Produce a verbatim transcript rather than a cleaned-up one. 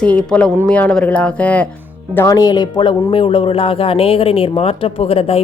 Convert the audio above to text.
போல உண்மையானவர்களாக, தானியேலை போல உண்மை உள்ளவர்களாக அநேகரை நீர் மாற்றப் போகிற.